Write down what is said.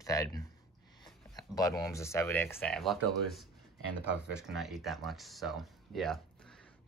Fed bloodworms just every day because I have leftovers, and the pufferfish cannot eat that much, so yeah.